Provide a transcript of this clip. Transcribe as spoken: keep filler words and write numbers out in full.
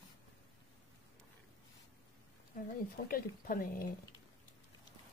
아, 성격이 급하네.